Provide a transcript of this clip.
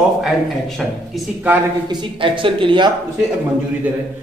Of an action, किसी कार्य के, किसी एक्शन के लिए आप उसे मंजूरी दे रहे हैं।